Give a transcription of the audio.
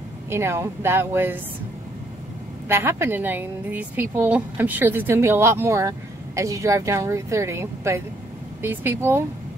You know, that happened tonight. And these people, I'm sure there's going to be a lot more as you drive down Route 30, but these people,